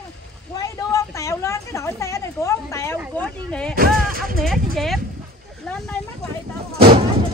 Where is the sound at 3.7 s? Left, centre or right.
Right.